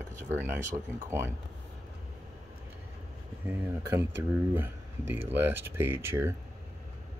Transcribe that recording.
It's a very nice looking coin. And I'll come through the last page here.